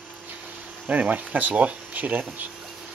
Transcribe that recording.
Anyway, that's life. Shit happens.